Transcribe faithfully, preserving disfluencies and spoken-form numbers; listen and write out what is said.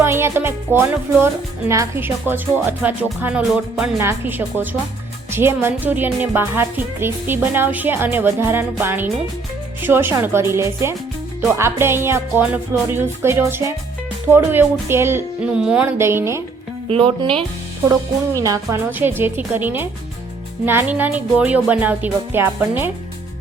અહીંયા તમે કોર્નફ્લોર નાખી શકો છો અથવા ચોખાનો લોટ પણ નાખી શકો છો, જે મંચુરિયનને બહારથી ક્રિસ્પી બનાવશે અને વધારાનું પાણીનું શોષણ કરી લેશે. તો આપણે અહીંયા કોર્નફ્લોર યુઝ કર્યો છે. થોડું એવું તેલનું મોણ દઈને લોટને થોડો કૂણવી નાખવાનો છે, જેથી કરીને નાની નાની ગોળીઓ બનાવતી વખતે આપણને.